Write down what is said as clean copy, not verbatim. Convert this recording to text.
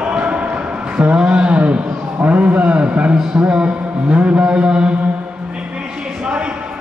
5 over, batter swap, new bowler. Big finish here, Smarty.